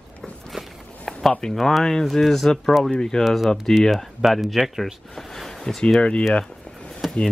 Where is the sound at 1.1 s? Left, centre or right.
Centre.